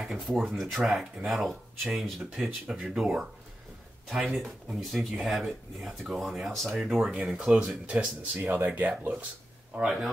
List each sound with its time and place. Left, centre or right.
0.0 s a sound: centre
0.6 s speech: centre
2.2 s speech: centre
8.4 s speech: right
9.8 s speech: centre